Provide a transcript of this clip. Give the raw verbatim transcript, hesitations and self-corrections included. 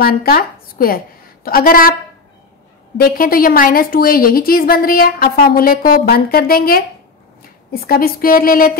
One का square. तो अगर आप देखें तो ये माइनस टू ए यही चीज बन रही है। अब फॉर्मूले को बंद कर देंगे, इसका भी स्क्वायर ले लेते।